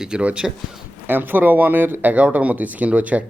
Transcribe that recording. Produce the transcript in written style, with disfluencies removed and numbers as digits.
কী কী রয়েছে। M4A1-এর 11টার মতো স্কিন রয়েছে।